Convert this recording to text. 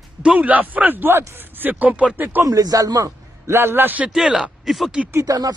Donc la France doit se comporter comme les Allemands. La lâcheté là, il faut qu'ils quittent en Afrique.